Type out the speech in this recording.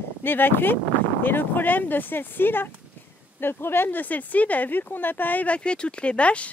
L'évacuer. Et le problème de celle-ci là, vu qu'on n'a pas évacué toutes les bâches,